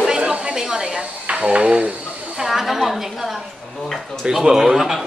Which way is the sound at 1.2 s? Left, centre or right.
Right.